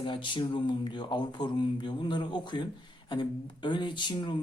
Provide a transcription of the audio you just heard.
Çin Rumum diyor, Avrupa Rumum diyor. Bunları okuyun. Hani öyle Çin Rum.